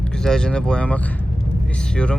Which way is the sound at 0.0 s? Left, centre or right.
Centre.